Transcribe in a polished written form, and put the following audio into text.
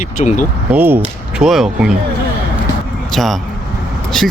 정도? 오, 좋아요, 공이. 자,